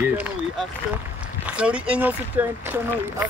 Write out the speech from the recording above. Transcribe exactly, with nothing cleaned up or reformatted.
Channel hier agter. Nou die Engelse channel hier.